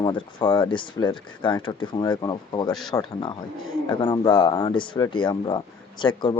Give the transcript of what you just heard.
আমাদের ডিসপ্লের কানেক্টরটি পুনরায় কোনো প্রকার শর্ট না হয়। এখন আমরা ডিসপ্লেটি আমরা চেক করব।